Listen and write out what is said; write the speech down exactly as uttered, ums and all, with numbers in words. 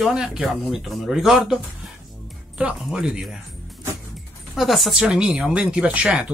Che al momento non me lo ricordo, però voglio dire, una tassazione minima, un venti per cento.